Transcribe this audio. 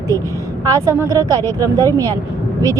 હતી. આ સમગ્ર કાર્યક્રમ દરમિયાન.